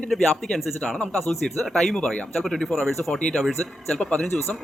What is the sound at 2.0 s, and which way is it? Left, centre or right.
Speech, centre.